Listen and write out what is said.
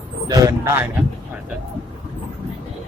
เดินได้นะครับอาจจะ